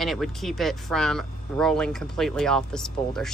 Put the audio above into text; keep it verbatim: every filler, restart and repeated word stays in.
And it would keep it from rolling completely off the spool. They're